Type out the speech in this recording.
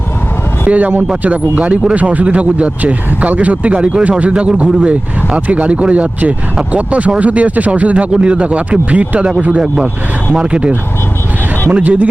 যেমন পাচ্ছে দেখো, গাড়ি করে সরস্বতী ঠাকুর যাচ্ছে। কালকে সত্যি গাড়ি করে সরস্বতী ঠাকুর ঘুরবে, আজকে গাড়ি করে যাচ্ছে। আর কত সরস্বতী এসছে সরস্বতী ঠাকুর নিতে। দেখো আজকে ভিড়টা দেখো শুধু একবার মার্কেটের, মানে যেদিকে।